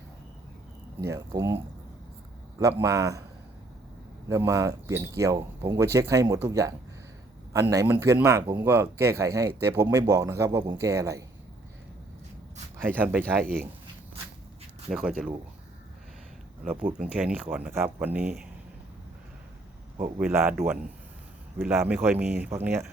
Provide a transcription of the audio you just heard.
เนี่ยผม รับมา แล้วมาเปลี่ยนเกลียว ผมก็เช็คให้หมดทุกอย่าง อันไหนมันเพี้ยนมาก ผมก็แก้ไขให้ แต่ผมไม่บอกนะครับ ว่าผมแก้อะไร ให้ท่านไปใช้เอง แล้วก็จะรู้ เราพูดกันแค่นี้ก่อนนะครับ วันนี้ เพราะเวลาด่วน เวลาไม่ค่อยมีพักเนี้ย